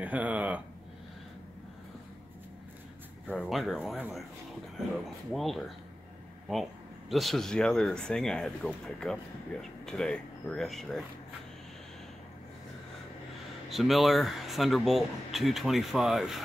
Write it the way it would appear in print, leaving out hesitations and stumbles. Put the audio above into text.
Yeah. You're probably wondering, why am I looking at a welder? Well, this is the other thing I had to go pick up today or yesterday. It's a Miller Thunderbolt 225.